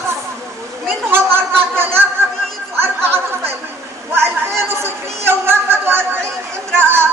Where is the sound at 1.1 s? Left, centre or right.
Right.